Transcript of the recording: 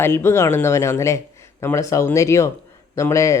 കൽബ് കാണുന്നവനാണല്ലേ. നമ്മളെ സൗന്ദര്യമോ നമ്മളെ.